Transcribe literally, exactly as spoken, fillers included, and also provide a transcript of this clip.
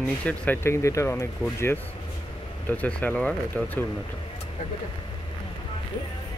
নিচের সাইডটা কিন্তু এটার অনেক গর্জিয়াস। এটা হচ্ছে সালোয়ার, এটা হচ্ছে ওড়নাটা।